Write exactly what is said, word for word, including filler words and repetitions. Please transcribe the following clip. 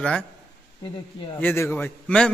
रहा है। ये देखिए आप, ये देखो भाई, मैं।